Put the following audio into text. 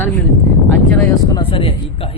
మీరు అంచనా వేసుకున్నా సరే.